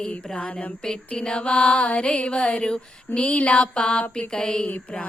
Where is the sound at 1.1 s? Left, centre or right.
Left.